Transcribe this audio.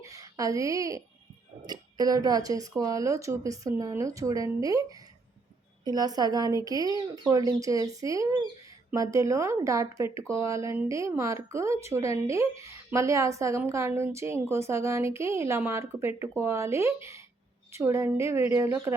అది ఎలా డ్రా చేసుకోవాలో చూపిస్తున్నాను చూడండి. ఇలా సగానికి ఫోల్డింగ్ చేసి మధ్యలో డాట్ పెట్టుకోవాలండి మార్కు. చూడండి, మళ్ళీ ఆ సగం కాడ నుంచి ఇంకో సగానికి ఇలా మార్కు పెట్టుకోవాలి. చూడండి వీడియోలో.